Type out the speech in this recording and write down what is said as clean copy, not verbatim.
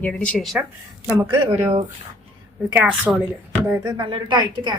കഴിഞ്ഞതിന് ശേഷം നമുക്ക് ഒരു കാസറോളിൽ, അതായത് നല്ലൊരു ടൈറ്റ്.